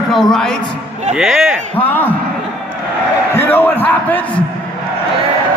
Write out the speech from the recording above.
Right? Yeah. Huh? You know what happens?